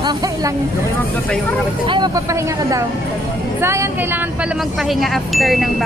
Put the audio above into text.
Okay lang. Ay, magpapahinga ka daw. Sayang, kailangan pala magpahinga after ng